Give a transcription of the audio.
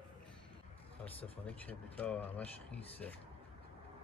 متاسفانه کبریتا همش خیسه.